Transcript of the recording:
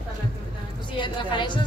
O sigui, et refereixes.